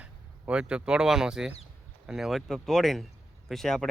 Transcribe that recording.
હોજ તોડવાનો છે અને હોજ તોડીને પછી આપણે.